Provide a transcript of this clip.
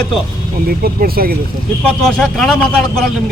ಆಯ್ತು? ಒಂದು 20 ವರ್ಷ ಆಗಿದೆ ಸರ್. 20 ವರ್ಷ. ಕನ್ನಡ ಮಾತಾಡಕ್ ಬರಲ್ಲ ನಿಮ್ಗೆ.